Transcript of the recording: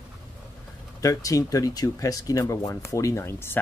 1332 Pesky number 1, 49